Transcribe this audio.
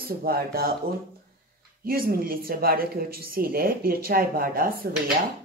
Su bardağı un, 100 ml bardak ölçüsüyle bir çay bardağı sıvı yağ.